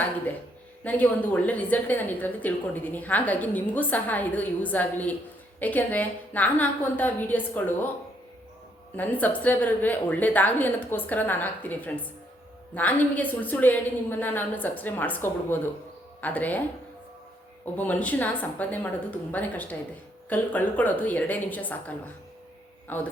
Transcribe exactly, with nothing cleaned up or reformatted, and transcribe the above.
ಆಗಿದೆ. ನನಗೆ ಒಂದು ಒಳ್ಳೆ ರಿಸಲ್ಟೇ ನಾನು ಇದರಲ್ಲಿ ತಿಳ್ಕೊಂಡಿದ್ದೀನಿ. ಹಾಗಾಗಿ ನಿಮಗೂ ಸಹ ಇದು ಯೂಸ್ ಆಗಲಿ. ಏಕೆಂದರೆ ನಾನು ಹಾಕುವಂಥ ವೀಡಿಯೋಸ್ಗಳು ನನ್ನ ಸಬ್ಸ್ಕ್ರೈಬರ್ಗೆ ಒಳ್ಳೇದಾಗಲಿ ಅನ್ನೋದಕ್ಕೋಸ್ಕರ ನಾನು ಹಾಕ್ತೀನಿ ಫ್ರೆಂಡ್ಸ್. ನಾನು ನಿಮಗೆ ಸುಳ್ಳು ಸುಳ್ಳು ಹೇಳಿ ನಿಮ್ಮನ್ನು ನಾನು ಸಬ್ಸ್ಕ್ರೈಬ್ ಮಾಡಿಸ್ಕೊಬಿಡ್ಬೋದು. ಆದರೆ ಒಬ್ಬ ಮನುಷ್ಯನ ಸಂಪಾದನೆ ಮಾಡೋದು ತುಂಬಾ ಕಷ್ಟ ಇದೆ. ಕಲ್ ಕಳ್ಕೊಳ್ಳೋದು ಎರಡೇ ನಿಮಿಷ ಸಾಕಲ್ವಾ? ಹೌದು.